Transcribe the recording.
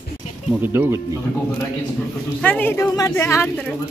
Maar je doet het niet. Verkopen Rackets Ga niet doen maar de andere.